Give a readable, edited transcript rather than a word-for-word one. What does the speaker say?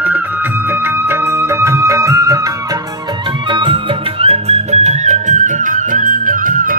(no speech)